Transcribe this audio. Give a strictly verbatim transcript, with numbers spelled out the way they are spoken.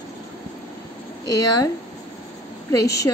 Air pressure.